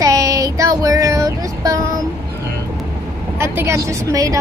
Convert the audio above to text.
Say the world is bomb. I think I just made up.